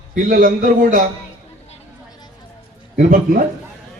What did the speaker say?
పిల్లలందరూ కూడా వినపడుతుందా?